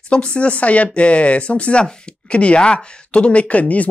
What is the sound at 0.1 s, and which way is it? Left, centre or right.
Speech, left.